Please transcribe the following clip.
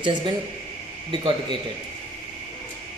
Which has been decorticated.